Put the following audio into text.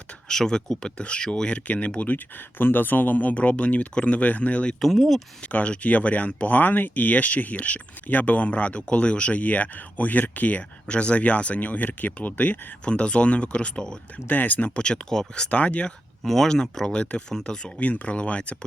Що ви купите, що огірки не будуть фундазолом оброблені від корневих гнилей. Тому, кажуть, є варіант поганий і є ще гірший. Я би вам радив, коли вже є огірки, вже зав'язані огірки плоди, фундазол не використовувати. Десь на початкових стадіях можна пролити фундазол. Він проливається по